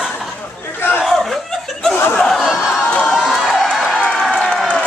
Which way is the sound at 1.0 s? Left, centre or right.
Centre.